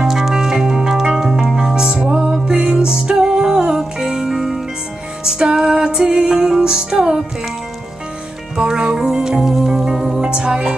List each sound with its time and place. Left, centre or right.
0.0 s music: centre
8.5 s music: centre
10.2 s music: right